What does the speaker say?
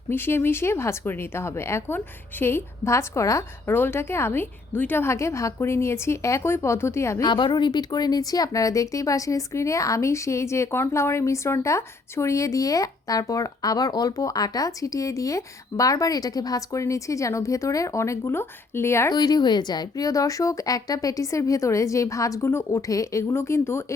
মিশিয়ে মিশিয়ে ভাজ করে নিতে হবে। এখন সেই ভাজ করা রোলটাকে আমি দুইটা ভাগে ভাগ করে নিয়েছি। একই পদ্ধতি আমি আবারও রিপিট করে নিচ্ছি। আপনারা দেখতেই পাচ্ছেন স্ক্রিনে আমি সেই যে কর্নফ্লাওয়ারের মিশ্রণটা ছড়িয়ে দিয়ে তারপর আবার অল্প আটা ছিটিয়ে দিয়ে বারবার এটাকে ভাজ করে নিচ্ছি যেন ভেতরের অনেকগুলো লেয়ার তৈরি হয়ে যায়। প্রিয় দর্শক, একটা প্যাটিসের ভেতরে যে ভাঁজগুলো ওঠে এগুলো কিন্তু